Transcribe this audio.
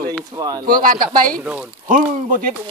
ធ្វើបានតែ3 ហឺមកទៀត។